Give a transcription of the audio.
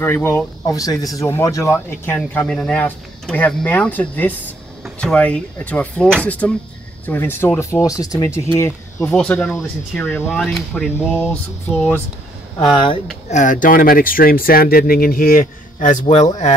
Very well. Obviously this is all modular, it can come in and out. We have mounted this to a floor system. So we've installed a floor system into here. We've also done all this interior lining, put in walls, floors, Dynamat Extreme sound deadening in here, as well